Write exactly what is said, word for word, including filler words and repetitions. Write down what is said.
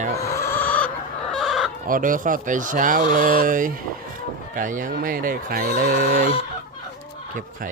ออเดอร์เข้าแต่เช้าเลย ไก่ยังไม่ได้ไข่เลย เก็บไข่